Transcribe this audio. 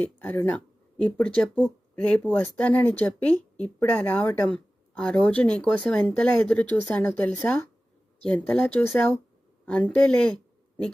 అరుణ. ఇప్పుడు చెప్పు, రేపు వస్తానని చెప్పి ఇప్పుడా రావటం? ఆ రోజు నీకోసం ఎంతలా ఎదురు చూశానో తెలుసా? ఎంతలా చూశావు? అంతేలే.